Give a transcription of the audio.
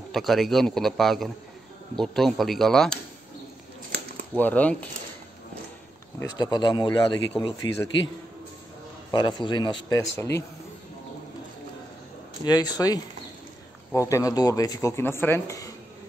Tá carregando quando apaga, né? Botão para ligar lá. O arranque. Vamos ver se dá para dar uma olhada aqui como eu fiz aqui. Parafusei nas peças ali. E é isso aí. O alternador daí ficou aqui na frente.